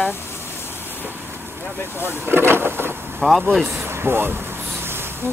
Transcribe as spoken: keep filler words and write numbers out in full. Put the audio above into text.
That makes it hard to Probably sports.